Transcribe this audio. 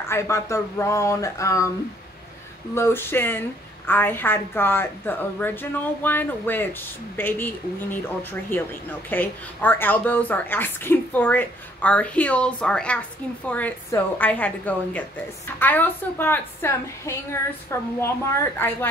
I bought the wrong lotion. I had got the original one, which, baby, we need UltraHealing, okay? Our elbows are asking for it. Our heels are asking for it. So I had to go and get this. I also bought some hangers from Walmart.